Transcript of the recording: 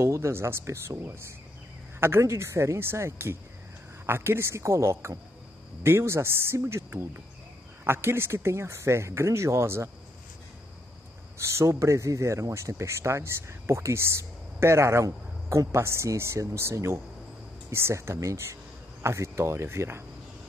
Todas as pessoas. A grande diferença é que aqueles que colocam Deus acima de tudo, aqueles que têm a fé grandiosa, sobreviverão às tempestades, porque esperarão com paciência no Senhor e certamente a vitória virá.